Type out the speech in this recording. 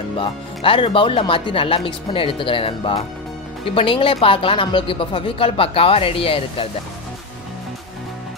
நண்பா. வேற ஒரு பவுலில் மாற்றி நல்லா மிக்ஸ் பண்ணி எடுத்துக்கிறேன் நண்பா. இப்போ நீங்களே பார்க்கலாம், நம்மளுக்கு இப்போ ஃபெவிகால் பக்காவாக ரெடியாக இருக்கிறது.